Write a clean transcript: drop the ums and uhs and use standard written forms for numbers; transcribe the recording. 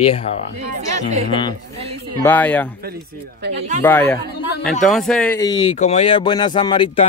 Vieja va. Vaya. Vaya. Entonces, y como ella es buena samaritana.